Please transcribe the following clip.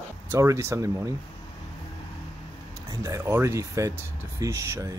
It's already Sunday morning and I already fed the fish. I